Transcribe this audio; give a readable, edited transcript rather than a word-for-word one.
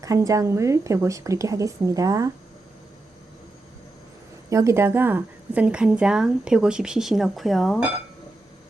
간장물 150 그렇게 하겠습니다. 여기다가 우선 간장 150cc 넣고요.